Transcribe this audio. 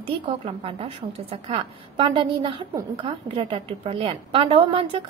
Koklam panda songchajakha. Pandani naharmung wngkha Greater Tipraland. Pandao manjak.